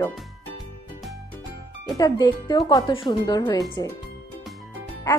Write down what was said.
এটা দেখতেও কত সুন্দর হয়েছে।